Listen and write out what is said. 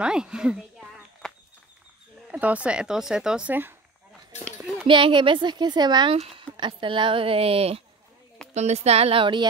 No hay. 12, 12, 12. Bien, que hay veces que se van hasta el lado de donde está la orilla.